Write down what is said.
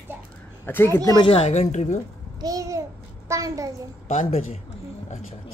अच्छा, ये कितने बजे आएगा इंटरव्यू? फिर 5 बजे। 5 बजे, अच्छा।